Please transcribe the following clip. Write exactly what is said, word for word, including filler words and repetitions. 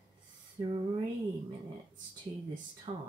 Three minutes to this time.